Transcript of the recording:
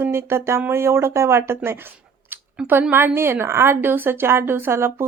निघतात, त्यामुळे एवढं काय वाटत नाही. पण मांडणी आहे ना 8 दिवसाची 8 दिवसाला.